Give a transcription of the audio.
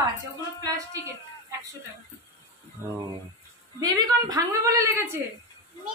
আছে, ওগুলো প্লাস্টিকের, 100 টাকা। ও। বেবিকর্ন ভাঙবে বলে লেগেছে।